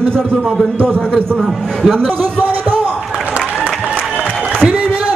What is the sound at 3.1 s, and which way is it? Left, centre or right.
Applause, right.